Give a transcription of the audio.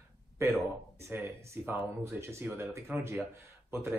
Però se si fa un uso eccessivo della tecnologia potrebbe